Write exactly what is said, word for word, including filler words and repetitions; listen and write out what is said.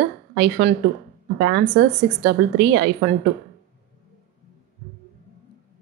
hyphen two. அப்போ answer six double three hyphen two.